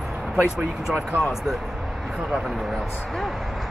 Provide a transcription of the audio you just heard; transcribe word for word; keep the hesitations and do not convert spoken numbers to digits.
A place where you can drive cars that you can't drive anywhere else. No.